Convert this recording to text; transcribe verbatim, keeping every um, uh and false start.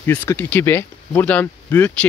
yüz kırk iki B. Buradan Büyükçekmece.